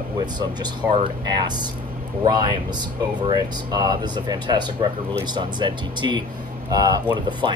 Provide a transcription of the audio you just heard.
With some just hard-ass rhymes over it. This is a fantastic record released on ZTT, one of the